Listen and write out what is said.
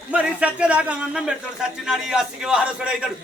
మరి సత్యదాకా అన్నం పెడతాడు, సచ్చినాడు ఈ అస్తికి వారసుడు అవుతాడు.